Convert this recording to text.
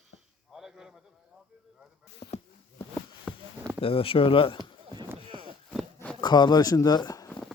Evet, şöyle karlar içinde.